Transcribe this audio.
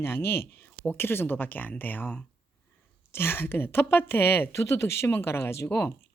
양이 5kg 정도밖에 안 돼요. 제가 그냥 텃밭에 두두둑 심은 거라 가지고.